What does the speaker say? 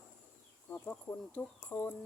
ขอบพระคุณทุกคน